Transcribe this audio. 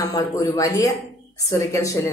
നമ്മൾ ഒരു വലിയ സ്ഫെറിക്കൽ ഷെല്ലിനെ.